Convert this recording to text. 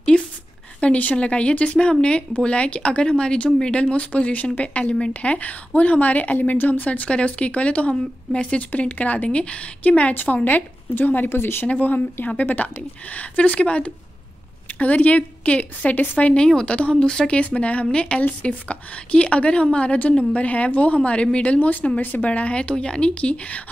If condition लगाई है, जिसमें हमने बोला है कि अगर हमारी जो middle most position पे एलिमेंट है वो हमारे एलिमेंट जो हम सर्च कर रहे हैं उसके इक्वल है, तो हम मैसेज प्रिंट करा देंगे कि match found eight जो हमारी पोजीशन है वो हम यहाँ पे बता देंगे। फिर उसके बाद अगर ये के सेटिस्फाई नहीं होता तो हम दूसरा केस बनाया हमने एल्स if का, कि अगर हमारा जो नंबर है वो हमारे middle most number से बड़ा है तो यानी कि।